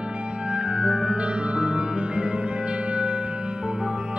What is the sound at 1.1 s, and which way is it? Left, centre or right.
Music, right.